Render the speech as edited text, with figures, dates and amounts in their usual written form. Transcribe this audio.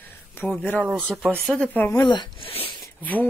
Поубирала всю посуду, помыла.